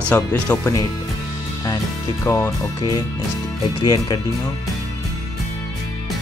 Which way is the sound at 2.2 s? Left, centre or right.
Centre.